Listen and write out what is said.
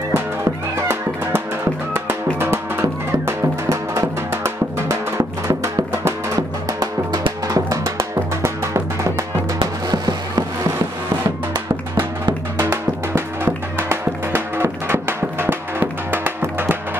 (no speech)